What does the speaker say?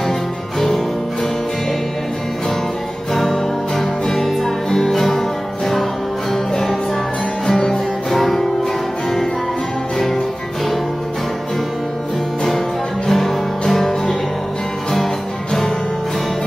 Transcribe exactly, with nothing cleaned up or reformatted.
A minor เกิดจาก B minor.